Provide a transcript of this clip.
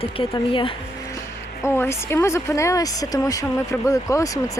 Таке там є. Ось. І ми зупинилися, тому що ми пробили колесо, ми це.